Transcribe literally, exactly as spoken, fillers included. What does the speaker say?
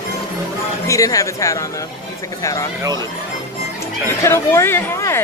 He didn't have his hat on though. He took his hat off. Held it. You could have wore your hat.